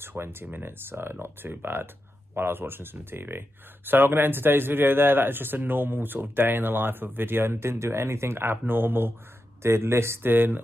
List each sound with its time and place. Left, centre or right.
0.0 s speech: right
9.6 s speech: right
10.2 s speech: right